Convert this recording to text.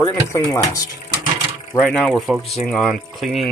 We're going to clean last. Right now we're focusing on cleaning.